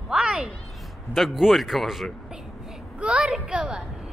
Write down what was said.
Why? Да Горького же. Горького.